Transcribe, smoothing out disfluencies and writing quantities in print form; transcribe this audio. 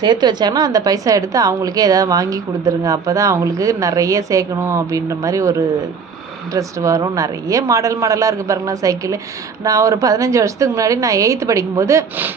சேர்த்து வச்சாங்கன்னா அந்த பைசா எடுத்து அவங்களுக்கே ஏதாவது வாங்கி கொடுத்துருங்க. அப்போ தான் அவங்களுக்கு நிறைய சேர்க்கணும் அப்படின்ற மாதிரி ஒரு இன்ட்ரெஸ்ட் வரும். நிறைய மாடல் மாடலாக இருக்குது பாருங்களேன் சைக்கிள். நான் ஒரு 15 வருஷத்துக்கு முன்னாடி நான் 8th படிக்கும்போது.